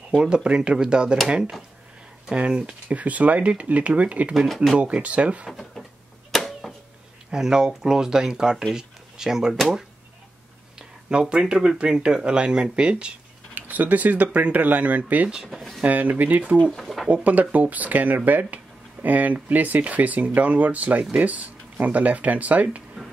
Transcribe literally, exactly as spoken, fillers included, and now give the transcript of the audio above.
Hold the printer with the other hand, and if you slide it a little bit, it will lock itself. And now close the ink cartridge chamber door. Now printer will print alignment page. So this is the printer alignment page, and we need to open the top scanner bed and place it facing downwards like this on the left hand side.